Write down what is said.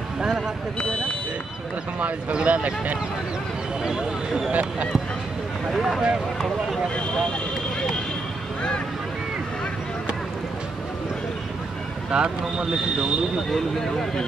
କାଣା ହାତ ଦେଖୁଛ ଏଟା? ମାର ଝଗଡ଼ା ଲେଖେ। 7 ନମ୍ବର ଲେଖିନ ଦୌଡ଼ୁଛି, ବଲ୍ ବି ନଉଛି।